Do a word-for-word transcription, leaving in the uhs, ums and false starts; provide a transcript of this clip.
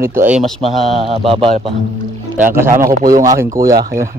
Nito ay mas mahaba pa. Kaya kasama ko po yung aking kuya. Ayun.